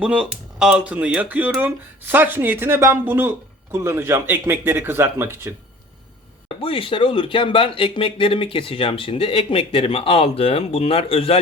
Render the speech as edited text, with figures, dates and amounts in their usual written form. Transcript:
Bunu altını yakıyorum. Saç niyetine ben bunu kullanacağım ekmekleri kızartmak için. Bu işler olurken ben ekmeklerimi keseceğim şimdi. Ekmeklerimi aldım. Bunlar özel.